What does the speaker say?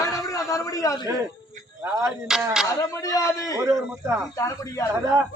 தர முடியாது. தர முடியாது. ஒரு ஒரு முத்தம் தர முடியாது.